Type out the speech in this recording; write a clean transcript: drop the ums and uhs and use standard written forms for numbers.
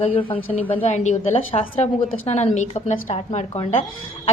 ಇವ್ರ ಫಂಕ್ಷನಿಗೆ ಬಂದು ಆ್ಯಂಡ್ ಇವ್ರದ್ದೆಲ್ಲ ಶಾಸ್ತ್ರ ಮುಗಿದ ತಕ್ಷಣ ನಾನು ಮೇಕಪ್ನ ಸ್ಟಾರ್ಟ್ ಮಾಡಿಕೊಂಡೆ.